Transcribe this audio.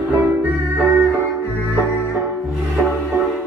(no speech)